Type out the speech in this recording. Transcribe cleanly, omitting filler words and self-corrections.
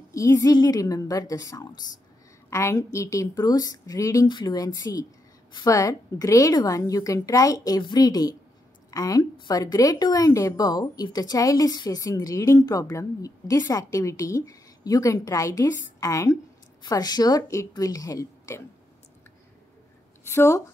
Easily remember the sounds and it improves reading fluency. For grade 1, you can try every day. And for grade 2 and above, if the child is facing reading problem, this activity, you can try this and for sure it will help them. So